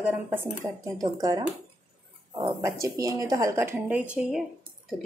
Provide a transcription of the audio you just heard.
गरम पसंद करते हैं तो गरम, और बच्चे पियेंगे तो हल्का ठंडा ही चाहिए। तो।